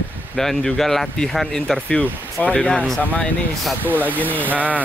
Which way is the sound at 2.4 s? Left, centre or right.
Left.